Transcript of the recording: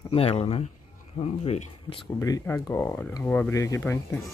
Nela, né? Vamos ver, descobrir agora. Vou abrir aqui para entender.